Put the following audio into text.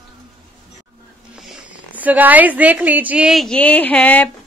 So guys देख लीजिए, ये है।